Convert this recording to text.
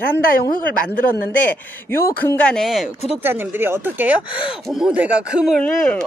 베란다용 흙을 만들었는데 요 근간에 구독자님들이 어떻게 해요? 어머, 내가 금을.